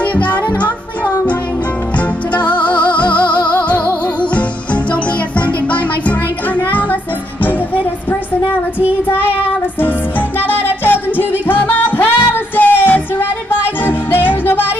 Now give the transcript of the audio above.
You've got an awfully long way to go. Don't be offended by my frank analysis. Think of it as personality dialysis. Now that I've chosen to become a publicist or an advisor, there's nobody.